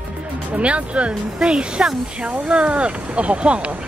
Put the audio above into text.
我们要准备上桥了，哦，好晃哦。